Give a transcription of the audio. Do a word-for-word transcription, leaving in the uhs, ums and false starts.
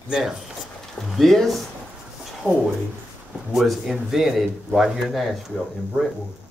Now, this toy was invented right here in Nashville, in Brentwood.